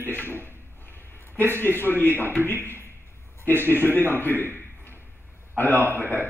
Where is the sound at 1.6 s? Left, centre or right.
Left.